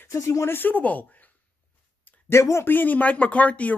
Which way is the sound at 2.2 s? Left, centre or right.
Left.